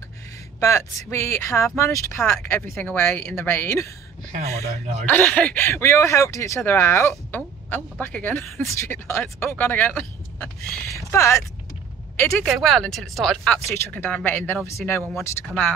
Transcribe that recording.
But we have managed to pack everything away in the rain. How, I don't know. I know. We all helped each other out. Oh, we're back again. Street lights. Oh, gone again. But it did go well until it started absolutely chucking down rain. Then obviously no one wanted to come out.